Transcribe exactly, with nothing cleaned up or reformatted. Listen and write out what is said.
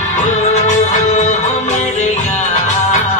ओ, हो मेरे यार।